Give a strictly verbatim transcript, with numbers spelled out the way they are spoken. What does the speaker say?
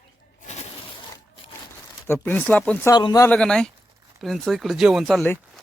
तर प्रिन्सला आपण चारून झालं का नाही, प्रिन्सचं इकडे जेवण चाललंय.